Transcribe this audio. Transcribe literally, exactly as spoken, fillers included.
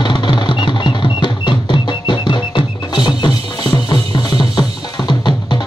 (no speech)